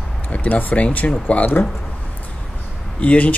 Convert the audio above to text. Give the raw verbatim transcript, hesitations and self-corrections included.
Aqui na frente, no quadro. E a gente